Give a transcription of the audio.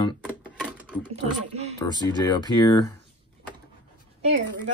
Throw CJ up here. There we go.